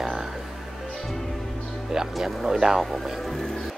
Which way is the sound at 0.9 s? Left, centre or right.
Centre.